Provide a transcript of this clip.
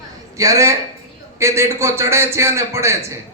ત્યારે એ દેડકો ચડે છે અને પડે છે.